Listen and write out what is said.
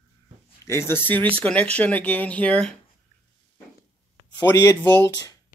There's the series connection again here. 48 volt.